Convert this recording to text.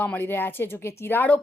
મળી રહ્યા છે. જોકે તિરાડો.